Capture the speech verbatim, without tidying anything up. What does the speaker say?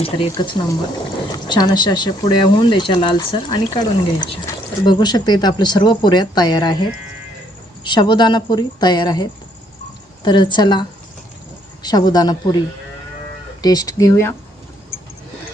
तर एकच नंबर. छान अशा अशा पुड्या होऊन द्यायच्या लालसर आणि काढून घ्यायच्या. तर बघू शकता, इथं आपल्या सर्व पुऱ्या तयार आहेत, साबुदाणा पुरी तयार आहेत. तर चला, साबुदाणा पुरी टेस्ट घेऊया.